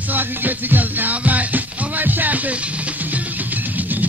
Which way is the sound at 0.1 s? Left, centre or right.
Right.